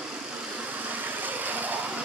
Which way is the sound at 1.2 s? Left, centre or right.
Right.